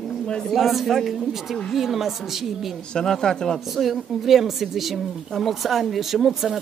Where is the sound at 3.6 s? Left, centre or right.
Centre.